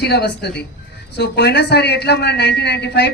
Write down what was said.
వస్తుంది. సో పోయినసారి ఎట్లా మన 90-95.